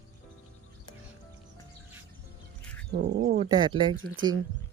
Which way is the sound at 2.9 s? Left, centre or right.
Right.